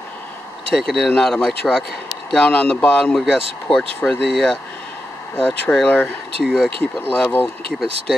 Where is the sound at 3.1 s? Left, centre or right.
Centre.